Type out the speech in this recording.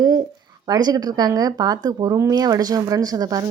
வடிச்சுக்கிட்டு இருக்காங்க. பார்த்து பொறுமையாக வடித்தோம் ஃப்ரெண்ட்ஸ். அதை பாருங்கள்.